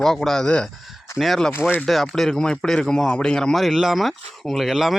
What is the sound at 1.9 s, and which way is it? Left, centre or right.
Speech, centre.